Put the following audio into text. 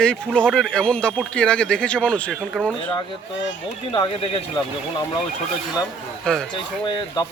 এই ফুলহরের এমন দাপট কি এর আগে দেখেছে মানুষ, এখানকার মানুষ? এর আগে তো বহুদিন আগে দেখেছিলাম, যখন আমরাও ছোট ছিলাম। সেই সময়।